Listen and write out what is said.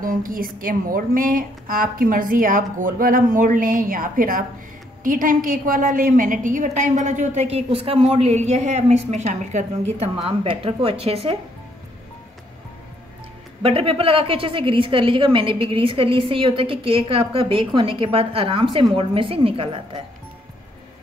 दूँगी इसके मोल्ड में। आपकी मर्ज़ी, आप गोल वाला मोल्ड लें या फिर आप T time cake वाला लें। मैंने टी टाइम वाला जो होता है केक उसका मोल्ड ले लिया है। अब मैं इसमें शामिल कर दूँगी तमाम बैटर को। अच्छे से बटर पेपर लगा के अच्छे से ग्रीस कर लीजिएगा। मैंने भी ग्रीस कर ली। इससे ये होता है कि केक आपका बेक होने के बाद आराम से मोल्ड में से निकल आता है।